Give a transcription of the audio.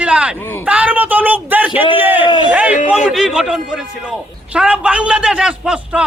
তার মতো লোকদেরকে দিয়ে এই কমিটি গঠন করেছিল। সারা বাংলাদেশ স্পষ্ট।